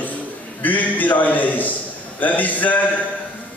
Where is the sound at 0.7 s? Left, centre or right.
Left.